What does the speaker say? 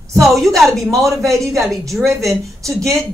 So you got to be motivated. You got to be driven to get